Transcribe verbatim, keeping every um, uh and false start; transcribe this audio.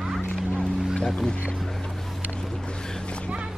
Ja, kom.